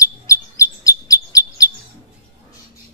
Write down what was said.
(no speech)